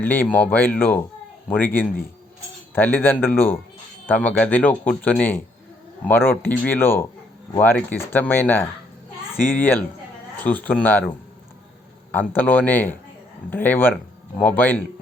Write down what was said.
మళ్ళీ మొబైల్లో మునిగింది. తల్లిదండ్రులు తమ గదిలో కూర్చొని మరో టీవీలో వారికి ఇష్టమైన సీరియల్ చూస్తున్నారు. అంతలోనే డ్రైవర్ మొబైల్.